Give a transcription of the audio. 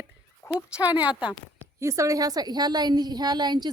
खूप छान आहे. आता ही सगळी ह्या लाईनची.